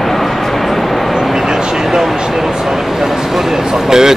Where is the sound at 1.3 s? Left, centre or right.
Centre.